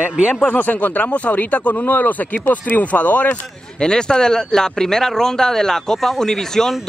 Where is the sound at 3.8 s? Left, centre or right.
Centre.